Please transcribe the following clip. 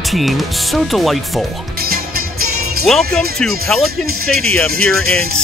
Team so delightful. Welcome to Pelican Stadium here in